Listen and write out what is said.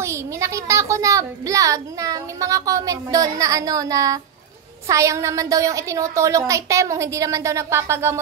May nakita ko na vlog na may mga comment doon na ano na sayang naman daw yung itinutulong kay Temong, hindi naman daw nagpapagamot.